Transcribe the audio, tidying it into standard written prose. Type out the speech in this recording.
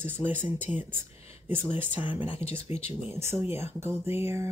It's less intense, it's less time, and I can just fit you in. So yeah, go there.